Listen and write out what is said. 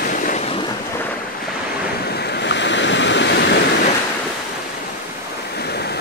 (no speech)